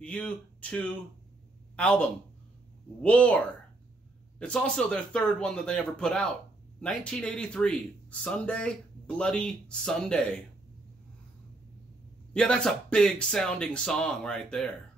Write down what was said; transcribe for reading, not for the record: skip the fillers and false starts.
U2 album, War. It's also their third one that they ever put out. 1983, Sunday Bloody Sunday. Yeah, that's a big sounding song right there.